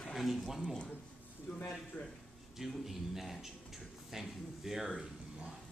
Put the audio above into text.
I need one more. Do a magic trick. Do a magic trick. Thank you very much.